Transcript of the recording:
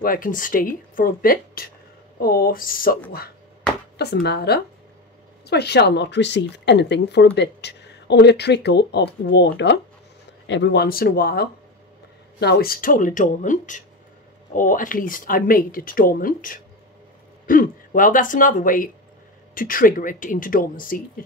Where I can stay for a bit or so. Doesn't matter. So I shall not receive anything for a bit. Only a trickle of water every once in a while. Now it's totally dormant. Or at least I made it dormant. Well, that's another way to trigger it into dormancy.